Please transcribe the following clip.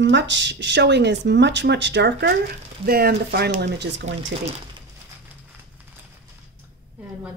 Showing is much, much darker than the final image is going to be. And one